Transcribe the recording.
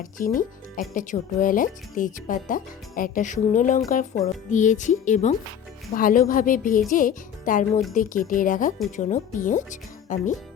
দারচিনি, একটা ছোটো এলাচ, তেজপাতা, একটা শুকনো লঙ্কার ফোড়ন দিয়েছি এবং ভালোভাবে ভেজে তার মধ্যে কেটে রাখা কুচনো পেঁয়াজ আমি।